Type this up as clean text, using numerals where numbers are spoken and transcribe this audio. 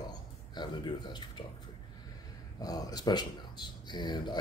All having to do with astrophotography, especially mounts. And I